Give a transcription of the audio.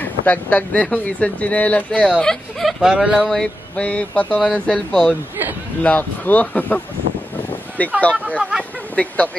Tagtag na yung isang tsinelas eh, oh. Para lang may patungan ng cellphone. Nako. TikTok. TikTok.